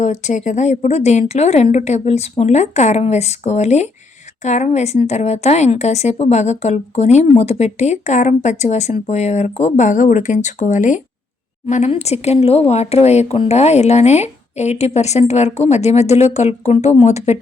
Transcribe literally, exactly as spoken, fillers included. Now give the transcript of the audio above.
వచ్చాయి కదా. ఇప్పుడు దీంట్లో రెండు టేబుల్ స్పూన్ల కారం వేసుకోవాలి. కారం వేసిన తర్వాత ఇంకాసేపు బాగా కలుపుకొని మూత పెట్టి కారం పచ్చివాసన పోయే వరకు బాగా ఉడికించుకోవాలి. మనం చికెన్లో వాటర్ వేయకుండా ఇలానే ఎయిటీ పర్సెంట్ వరకు మధ్య మధ్యలో కలుపుకుంటూ మూత పెట్టి.